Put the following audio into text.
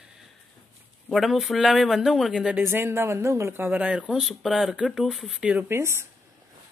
உடம்பு ஃபுல்லாகவே வந்து உங்களுக்கு இந்த டிசைன் தான் வந்து உங்களுக்கு கவர் ஆகிருக்கும். சூப்பராக இருக்குது. 250 ருபீஸ்.